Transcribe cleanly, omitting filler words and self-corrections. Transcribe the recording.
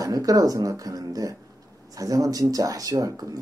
않을 거라고 생각하는데 사장은 진짜 아쉬워할 겁니다.